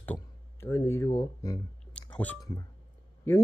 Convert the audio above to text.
또. 또 이루고. 하고 싶은 말.